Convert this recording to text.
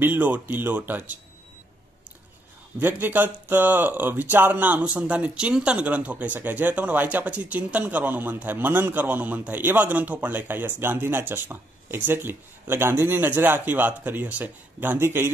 બિલ્લો ટીલો touch. વ્યક્તિગત વિચારના અનુસંધાને ચિંતન ગ્રંથો કહી શકાય, જે તમને વાંચ્યા પછી ચિંતન કરવાનું મન થાય, મનન કરવાનું મન થાય, એવા ગ્રંથો પણ લખાય. યસ, ગાંધીના ચશ્મા, એક્ઝેક્ટલી. એટલે ગાંધીની નજરે આખી વાત કરી હશે, ગાંધી કઈ.